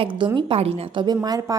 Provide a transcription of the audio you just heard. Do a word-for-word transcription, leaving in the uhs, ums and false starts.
একদমই পারি না। তবে মায়ের পা।